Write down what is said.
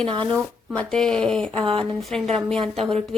ನಾನು ಮತ್ತು ನನ್ನ ಫ್ರೆಂಡ್ ರಮ್ಯಾ ಅಂತ ಹೊರಟ್ವಿ.